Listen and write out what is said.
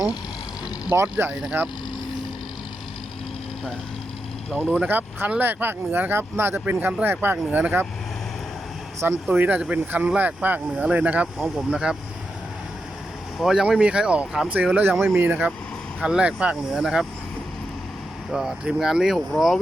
บอสใหญ่นะครับ ลองดูนะครับ คันแรกภาคเหนือนะครับ น่าจะเป็นคันแรกภาคเหนือนะครับ ซันตุยน่าจะเป็นคันแรกภาคเหนือเลยนะครับ ของผมนะครับ พอยังไม่มีใครออกถามเซลล์แล้วยังไม่มีนะครับ คันแรกภาคเหนือนะครับ ก็ทีมงานนี้6ล้อ